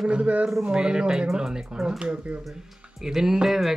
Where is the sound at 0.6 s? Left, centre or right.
Centre.